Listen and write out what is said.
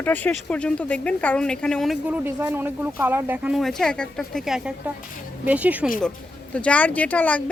শেষ পর্যন্ত দেখবেন, কারণ এখানে অনেকগুলো ডিজাইন, অনেকগুলো কালার দেখানো হয়েছে, এক একটার থেকে এক একটা বেশি সুন্দর। তো যার যেটা লাগবে।